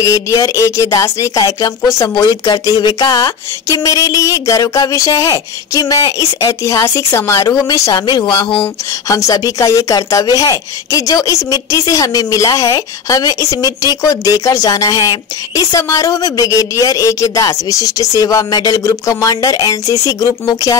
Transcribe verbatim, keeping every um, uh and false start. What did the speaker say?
Brigadier ए के दास ने कार्यक्रम को संबोधित करते हुए कहा कि मेरे लिए ये गर्व का विषय है कि मैं इस ऐतिहासिक समारोह में शामिल हुआ हूं। हम सभी का ये कर्तव्य है कि जो इस मिट्टी से हमें मिला है, हमें इस मिट्टी को देकर जाना है। इस समारोह में ब्रिगेडियर ए के दास, विशिष्ट सेवा medal, group commander N C C group मुखिया।